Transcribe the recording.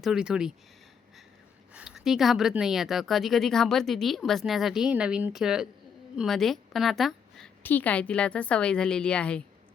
थोडी थोडी. ती घाबरत नाही आता. कधी कधी घाबरते ती बसण्यासाठी नवीन खेळमध्ये, पण आता ठीक आहे, तिला आता सवय झालेली आहे.